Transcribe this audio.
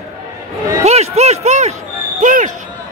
Push, push, push! Push!